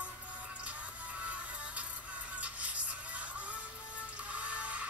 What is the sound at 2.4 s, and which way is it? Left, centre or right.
Music, right.